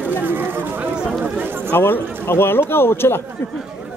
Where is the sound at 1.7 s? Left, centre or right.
Left.